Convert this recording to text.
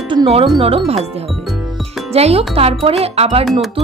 একটু নরম নরম ভাজতে হবে। যাই হোক, তারপরে আবার নতুন।